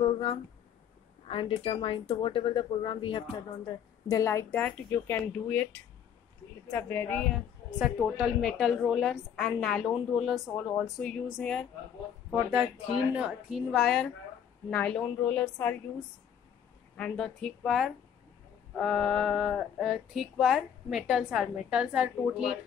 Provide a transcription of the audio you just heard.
Program and determine. So whatever the program we have done on the, they like that you can do it. It's a very it's a total metal rollers and nylon rollers all also use here. For the thin wire, nylon rollers are used, and the thick wire metals are totally.